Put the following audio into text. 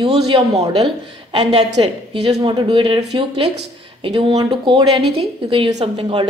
Use your model and that's it. You just want to do it at a few clicks. You don't want to code anything, you can use something called